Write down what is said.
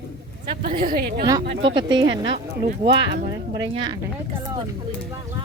สับปะเลย เนาะ ปกติຫັ້นเนาะ ລູກວ່າບໍ່ໄດ້ຍາກເດ້.